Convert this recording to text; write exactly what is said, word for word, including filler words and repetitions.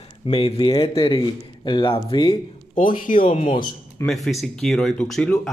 Με ιδιαίτερη λαβή, όχι όμως με φυσική ροή του ξύλου.